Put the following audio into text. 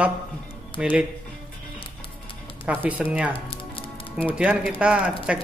Top milik Cavision-nya. Kemudian kita cek